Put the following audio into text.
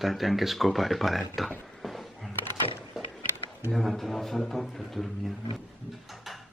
Anche scopa e paletta. Mi devo mettere una felpa per dormire.